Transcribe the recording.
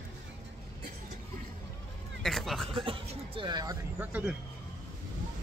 Echt prachtig. Goed, Adrie, ga ik dat doen?